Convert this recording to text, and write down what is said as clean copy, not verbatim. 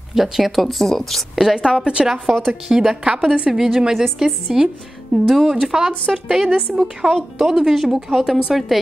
Já tinha todos os outros. Eu já estava para tirar foto aqui da capa desse vídeo, mas eu esqueci de falar do sorteio desse book haul. Todo vídeo de book haul tem um sorteio.